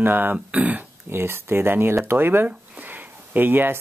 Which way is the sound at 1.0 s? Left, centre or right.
Right.